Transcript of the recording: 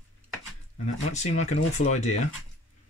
And that might seem like an awful idea.